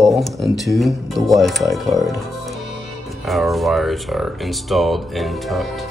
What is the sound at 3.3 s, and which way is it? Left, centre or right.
Speech, centre.